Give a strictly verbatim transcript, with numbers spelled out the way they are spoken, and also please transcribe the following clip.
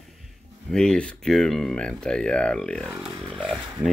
viisikymmentä jäljellä.